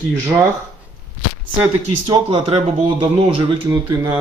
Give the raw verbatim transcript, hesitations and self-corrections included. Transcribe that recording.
Жах. Це такі стекла треба було давно вже викинути на.